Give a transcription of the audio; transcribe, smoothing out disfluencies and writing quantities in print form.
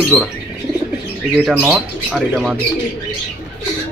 জোড়া। এই যে এটা নর আর এটা মাদি।